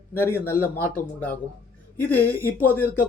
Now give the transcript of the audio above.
நிறைய நல்ல மாற்றம் உண்டாகும். இது இப்போது இருக்க.